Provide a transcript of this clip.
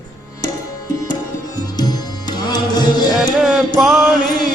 એને પાણી.